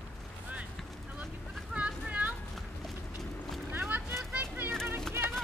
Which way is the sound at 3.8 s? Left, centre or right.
Right.